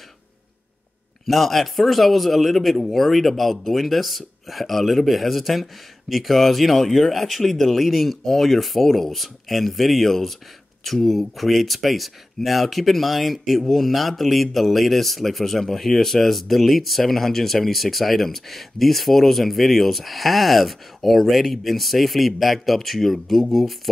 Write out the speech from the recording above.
Now, at first I was a little bit worried about doing this, a little bit hesitant, because, you know, you're actually deleting all your photos and videos to create space. Now, keep in mind, it will not delete the latest, like for example, here it says delete 776 items. These photos and videos have already been safely backed up to your Google.